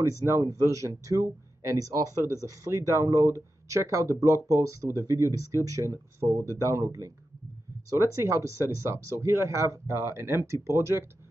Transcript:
Is now in version 2 and is offered as a free download. Check out the blog post through the video description for the download link. So let's see how to set this up. So here I have an empty project.